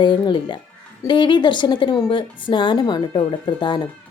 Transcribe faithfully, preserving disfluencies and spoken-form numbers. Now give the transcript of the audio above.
ങ്ങളില്ല. ദേവീ ദർശനത്തിന് മുമ്പ് സ്നാനമാണ് കേട്ടോ ഇവിടെ പ്രധാനം.